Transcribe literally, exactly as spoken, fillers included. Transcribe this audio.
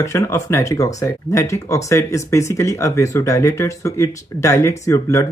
Of nitric oxide. Nitric oxide is basically a vasodilator, so it dilates your blood.